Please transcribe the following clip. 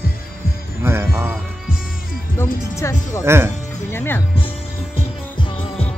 네, 아. 너무 지체할 수가 없어요. 네. 왜냐면.